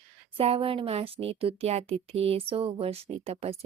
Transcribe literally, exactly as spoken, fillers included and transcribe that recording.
શ્રાવણ માસની તૃતીયા તિથિએ સો વર્ષની તપસ્યા.